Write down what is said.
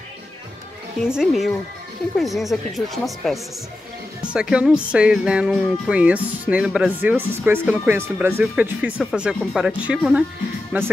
15 mil. Tem coisinhas aqui de últimas peças. Só que eu não sei, né? Não conheço, nem no Brasil. Essas coisas que eu não conheço no Brasil, fica difícil eu fazer o comparativo, né? Mas